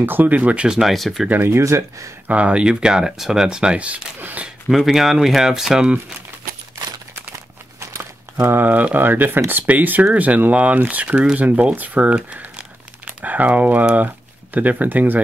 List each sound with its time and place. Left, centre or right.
0.0 s speech: right
0.7 s speech: centre
0.9 s speech: centre
1.3 s speech: right
1.6 s speech: right
2.2 s speech: right
4.2 s speech: right
4.6 s speech: centre
7.8 s crumpling: right
8.7 s speech: right
12.3 s crumpling: right
13.9 s speech: right